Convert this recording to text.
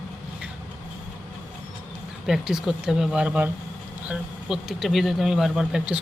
Practice করতে হবে বারবার। আর প্রত্যেকটা ভিডিওতে আমি বারবার প্র্যাকটিস।